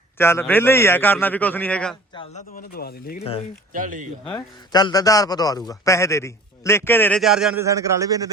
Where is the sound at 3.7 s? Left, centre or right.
Right.